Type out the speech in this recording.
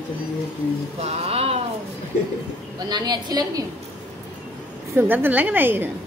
वाह, और नानी अच्छी लग रही हूँ? सुंदर तो लग रही है।